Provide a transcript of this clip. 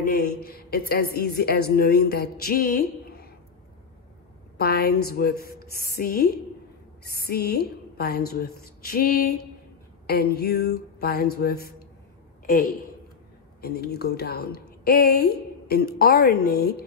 It's as easy as knowing that G binds with C, C binds with G, and U binds with A. And then you go down. A in RNA.